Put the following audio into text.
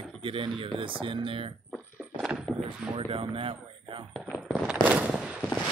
Could get any of this in there. There's more down that way now.